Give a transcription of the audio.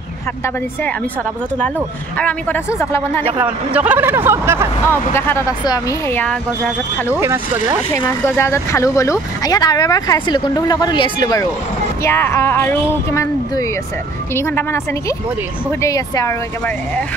7টা বাজিছে, আমি 6টা বজাত ওলালোঁ আৰু আমি ক'ত আছোঁ? জখলাবন্ধা নে? জখলাবন্ধা নহয়, বোকাখাত। অঁ, বোকাখাতত আছোঁ আমি। সেয়া গজৰাজত খালোঁ। ফেমাছ গজৰাজ। ফেমাছ গজৰাজত খালোঁ বোলো। ইয়াত আৰু এবাৰ খাইছিলোঁ, কোনটো লগত উলিয়াইছিলোঁ বাৰু। এতিয়া আৰু কিমান দেৰি আছে? 3 ঘণ্টামান আছে নেকি? বহুত দেৰি আছে। বহুত দেৰি আছে আৰু একেবাৰে।